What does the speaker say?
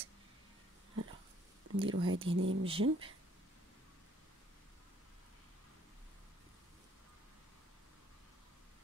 Alors نديرو هادي هنايا من الجنب.